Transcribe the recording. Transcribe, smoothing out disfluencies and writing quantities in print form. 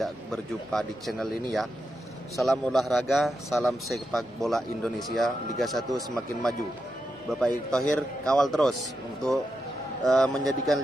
Berjumpa di channel ini ya. Salam olahraga, salam sepak bola Indonesia, Liga 1 semakin maju. Bapak Erick Thohir kawal terus untuk menjadikan